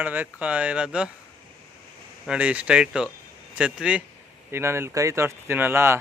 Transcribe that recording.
ಮಾಡಬೇಕು ಇರೋದು ನೋಡಿ, ಸ್ಟ್ರೈಟು ಛತ್ರಿ. ಈಗ ನಾನು ಇಲ್ಲಿ ಕೈ ತೋರಿಸ್ತೀನಲ್ಲ.